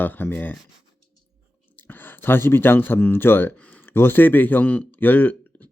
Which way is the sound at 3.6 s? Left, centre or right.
Left.